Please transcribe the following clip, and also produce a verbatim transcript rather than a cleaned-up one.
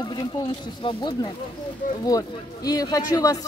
Будем полностью свободны. Вот. И хочу вас.